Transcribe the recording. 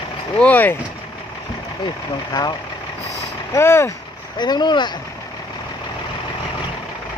โอ้ย เฮ้ยรองเท้า เออ ไปทางนู้นแหละ